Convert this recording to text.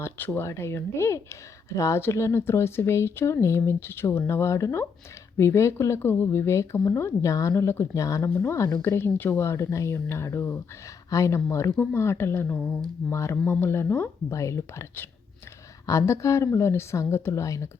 మార్చువాడై ఉండి రాజులను త్రోసివేయుచు నియమించుచు ఉన్నవాడును, వివేకులకు వివేకమును జ్ఞానులకు జ్ఞానమును అనుగ్రహించువాడునై ఉన్నాడు. ఆయన మరుగు మాటలను మర్మములను బయలుపరచును. అంధకారంలోని సంగతులు ఆయనకు.